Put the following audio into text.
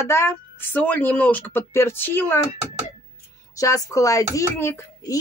Вода, соль, немножко подперчила. Сейчас в холодильник. И